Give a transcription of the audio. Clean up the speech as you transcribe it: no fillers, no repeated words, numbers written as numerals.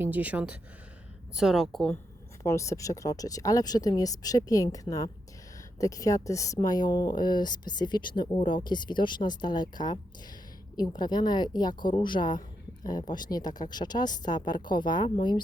50 co roku w Polsce przekroczyć, ale przy tym jest przepiękna. Te kwiaty mają specyficzny urok, jest widoczna z daleka i uprawiana jako róża właśnie taka krzaczasta, parkowa, moim